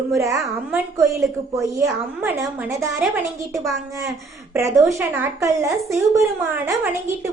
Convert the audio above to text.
முறை அம்மன் கோயிலுக்கு போய் அம்மனை மனதார வணங்கிட்டு வாங்க. பிரதோஷ நாட்கள்ல சிவபெருமான வணங்கிட்டு.